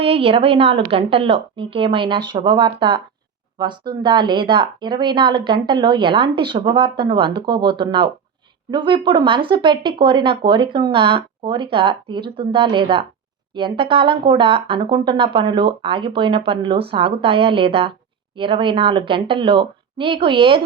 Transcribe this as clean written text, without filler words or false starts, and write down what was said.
24 గంటల్లో నీకేమైనా శుభవార్త వస్తుందా లేదా? 24 గంటల్లో ఎలాంటి శుభవార్త నువ్వు అందుకోబోతున్నావు? నువ్విప్పుడు మనసు పెట్టి కోరిన కోరిక తీరుతుందా లేదా? ఎంతకాలం కూడా అనుకుంటున్న పనులు, ఆగిపోయిన పనులు సాగుతాయా లేదా? 24 గంటల్లో నీకు ఏదో.